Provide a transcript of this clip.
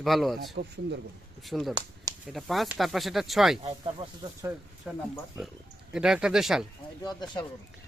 ভালো আছে। খুব সুন্দর গরু। খুব সুন্দর। এটা 5, তার পাশে এটা 6। আর তারপর সেটা 6 নাম্বার। এটা একটা দেশাল। হ্যাঁ, এটা দেশাল গরু।